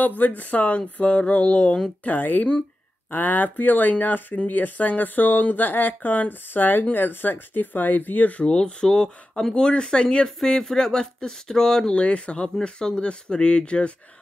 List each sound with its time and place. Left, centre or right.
0.0 s speech: left
2.0 s speech: left
8.5 s speech: centre